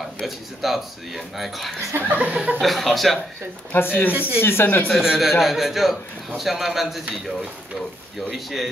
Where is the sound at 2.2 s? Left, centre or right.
Right.